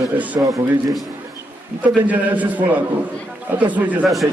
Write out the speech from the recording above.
Też trzeba powiedzieć. I to będzie najlepszy z Polaków. A to słuchajcie, zawsze.